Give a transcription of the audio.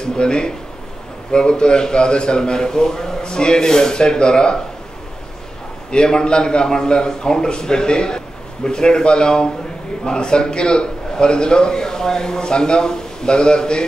ప్రభుత్వం యొక్క ఆదేశాల మేరకు సిఐడి వెబ్సైట్ ద్వారా ఏ మండలానికి ఆ మండలానికి కౌంటర్స్ పెట్టి బుచ్చిరెడ్డిపాలెం మన సర్కిల్ పరిధిలో సంఘం, దగదర్తి,